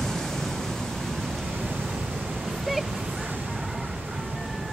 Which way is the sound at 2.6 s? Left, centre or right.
Centre.